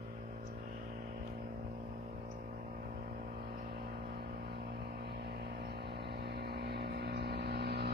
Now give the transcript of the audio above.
(no speech)